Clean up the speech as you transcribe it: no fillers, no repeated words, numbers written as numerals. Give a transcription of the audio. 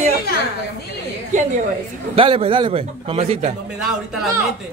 ¿Quién dijo eso? Dale pues, mamacita. No me da ahorita la mente.